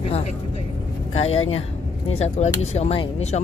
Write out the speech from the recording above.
Nah, kayaknya. Ini satu lagi siomay. Ini siomay.